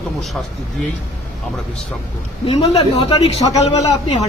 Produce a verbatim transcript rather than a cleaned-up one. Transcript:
শাস্তি দিয়েই আমরা বিশ্রাম করব। নির্মলদা, ন তারিখ সকালবেলা আপনি।